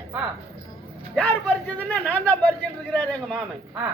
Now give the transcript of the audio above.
யார் பறிச்சதுன்னா நான் தான் பறிச்சுட்டு இருக்கிறாரு எங்க மாமன்.